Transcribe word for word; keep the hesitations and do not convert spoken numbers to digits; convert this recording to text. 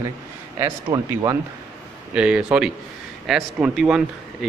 लें S twenty one, sorry S twenty one।